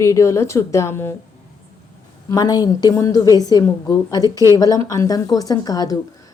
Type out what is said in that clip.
వీడియోలో చూద్దాము. మన ఇంటి ముందు వేసే ముగ్గు అది కేవలం అందం కోసం కాదు.